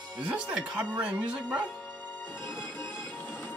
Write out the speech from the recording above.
Is this that copyright music, bro?